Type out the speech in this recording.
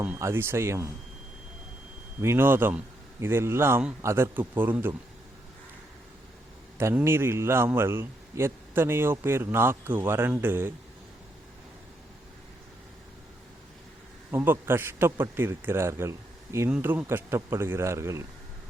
அதிசயம், வினோதம் இதெல்லாம் அதற்கு பொருந்தும். தண்ணீர் இல்லாமல் எத்தனையோ பேர் நாக்கு வறண்டு ரொம்ப கஷ்டப்பட்டிருக்கிறார்கள், இன்றும் கஷ்டப்படுகிறார்கள்.